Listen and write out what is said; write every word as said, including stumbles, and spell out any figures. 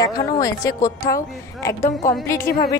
দেখানো হয়েছে, কোথাও একদম কমপ্লিটলিভাবে।